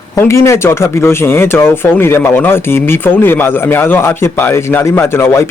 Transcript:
Home key နဲ့ကျော်ထွက်ပြီးလို့ရှိရင်ကျွန်တော်တို့ဖုန်းတွေထဲမှာပေါ့နော်ဒီ Mi ဖုန်းတွေထဲမှာဆိုအများဆုံးအဖြစ်ပါတယ်ဒီနားလေးမှာကျွန်တော် wipe။